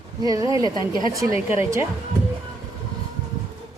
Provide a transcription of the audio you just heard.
हे राहिल्यात आणखी हात शिलाई करायच्या.